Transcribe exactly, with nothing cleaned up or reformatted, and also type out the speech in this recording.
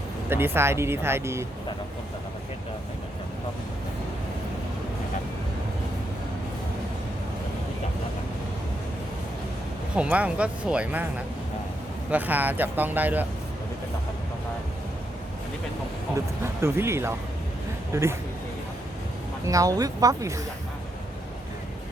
แต่ดีไซน์ดีดีไซน์ดี แต่ละคนแต่ละประเทศจะไม่เหมือนกันชอบไม่เหมือนกันนะครับจะมีที่จับด้านหลัง ผมว่ามันก็สวยมากนะ ใช่ ราคาจับต้องได้ด้วย ตัวนี้เป็นราคาจับต้องได้ อันนี้เป็นทรงของ ดูดูพี่หลีเรา ดูดิ เงาวิบวับอีก ใหญ่มากเลย